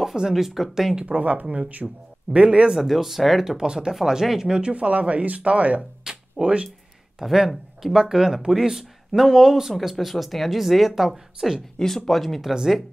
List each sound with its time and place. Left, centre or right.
0.0 s speech: centre
1.0 s speech: right
1.8 s speech: centre
2.3 s speech: right
2.7 s speech: centre
3.5 s speech: centre
5.8 s music: right
7.2 s speech: centre
11.8 s speech: centre